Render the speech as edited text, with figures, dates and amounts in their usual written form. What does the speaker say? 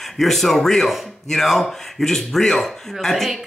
You're so real, you know? You're just real. Real fake.